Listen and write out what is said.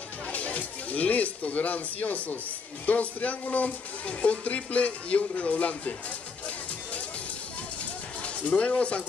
Listos, ¿verdad? Ansiosos. Dos triángulos, un triple y un redoblante. Luego San